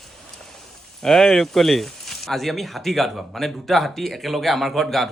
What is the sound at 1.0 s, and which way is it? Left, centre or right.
Speech, centre.